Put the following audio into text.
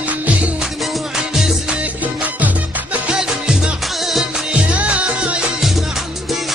ودموعي نزلك المطر، محني محني يا رأيي ما عندي.